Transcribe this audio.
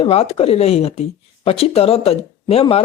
વાત કરી રહી હતી. પછી તરત જ મેં મારા